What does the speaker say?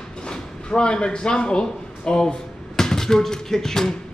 Prime example of good kitchen.